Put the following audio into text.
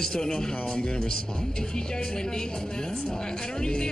Just don't know how I'm going to respond to her. Wendy? Yeah. I don't even think.